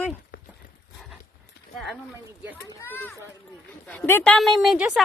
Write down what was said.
Uy. Ano, may medyas niya ko sa Iloilo. Dita may medyas.